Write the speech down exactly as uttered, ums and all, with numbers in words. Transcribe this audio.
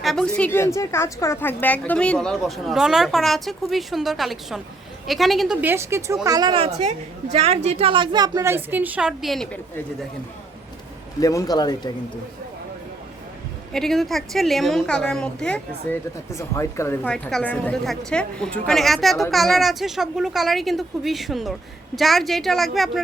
এবং সিকোয়েন্সের কাজ করা থাকবে, একদমই ডলার বসানো আছে, ডলার করা আছে, খুবই সুন্দর কালেকশন। এখানে কিন্তু বেশ কিছু কালার আছে, যার যেটা লাগবে আপনারা স্ক্রিনশট দিয়ে নেবেন। এই যে দেখেন, লেমন কালার এটা কিন্তু। এটা কিন্তু থাকছে লেমন কালারের মধ্যে। থাকতেছে, এটা থাকতেছে হোয়াইট কালারের। হোয়াইট কালারের মধ্যে থাকছে। মানে এত এত কালার আছে, সবগুলো কালারই কিন্তু খুবই সুন্দর। যার যেটা লাগবে আপনারা।